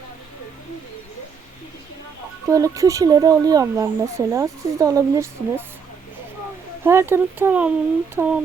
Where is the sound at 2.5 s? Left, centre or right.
Centre.